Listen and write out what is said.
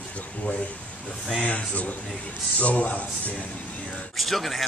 But boy, the fans are what make it so outstanding here. We're still going to have.